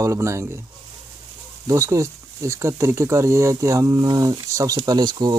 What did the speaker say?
बनाएंगे। दोस्तों इसका तरीक़ेकार ये है कि हम सबसे पहले इसको।